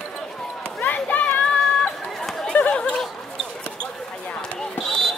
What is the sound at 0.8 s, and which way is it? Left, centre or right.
Run, left.